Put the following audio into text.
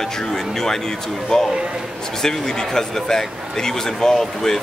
Drew and knew I needed to involve, specifically because of the fact that he was involved with